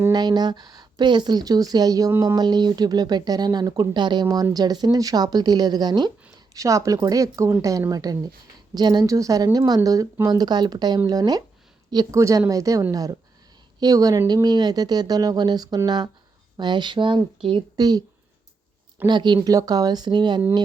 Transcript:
అయినా ఫేసులు చూసి అయ్యో మమ్మల్ని యూట్యూబ్లో పెట్టారని అనుకుంటారేమో అని జడిసి నేను షాపులు తీయలేదు, కానీ షాపులు కూడా ఎక్కువ ఉంటాయి అన్నమాట అండి. జనం చూసారండి, మందు కాలుపు టైంలోనే ఎక్కువ జనం అయితే ఉన్నారు. ఇవిగోనండి మేమైతే తీర్థంలో కొనేసుకున్న యశ్వంత్, కీర్తి నాకు ఇంట్లో కావాల్సినవి అన్నీ.